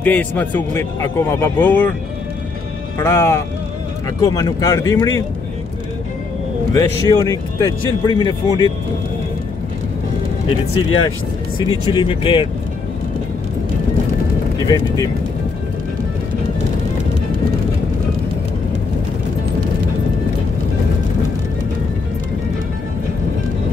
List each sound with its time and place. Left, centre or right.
0.0 s speech: centre
3.0 s speech: centre
6.7 s speech: centre
10.7 s speech: left
11.5 s speech: centre